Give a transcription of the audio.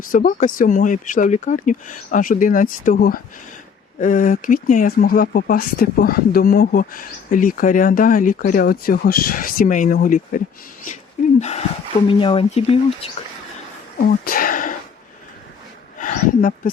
Собака, 7-го я пішла в лікарню, аж 11 квітня я змогла попасти до мого лікаря, да, лікаря оцього ж сімейного лікаря. Він поміняв антибіотик. От.